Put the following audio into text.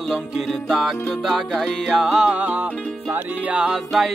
কলঙ্কের দাগ দাগাইয়া সারিয়া যাই।